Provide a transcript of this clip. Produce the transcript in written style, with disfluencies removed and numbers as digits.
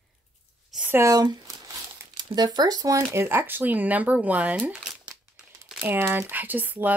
So the first one is actually number 1, and I just love